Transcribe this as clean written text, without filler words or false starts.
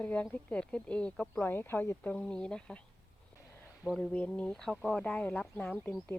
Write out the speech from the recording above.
เรืองที่เกิดขึ้นเองก็ปล่อยให้เขาอยู่ตรงนี้นะคะ บริเวณนี้เขาก็ได้รับน้ำเต็มๆ